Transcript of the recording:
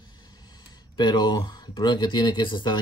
Pero el problema que tiene es que se está